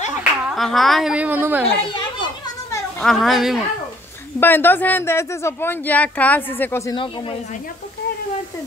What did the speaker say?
Ajá, es el mismo número. Ajá, el mismo. Va, entonces, gente, este sopón ya casi se cocinó, como dicen.